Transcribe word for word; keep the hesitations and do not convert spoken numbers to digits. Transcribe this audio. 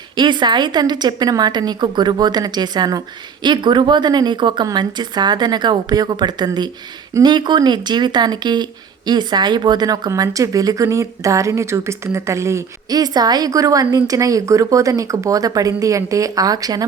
ఈ సాయి తండ్రి చెప్పిన మాట నీకు గురుబోధన చేశాను. ఈ గురుబోధన నీకు ఒక మంచి సాధనగా ఉపయోగపడుతుంది. నీకు నీ జీవితానికి ఈ సాయి బోధన ఒక మంచి వెలుగుని, దారిని చూపిస్తుంది తల్లి. ఈ సాయి గురువు అందించిన ఈ గురుబోధ నీకు బోధపడింది అంటే ఆ క్షణం.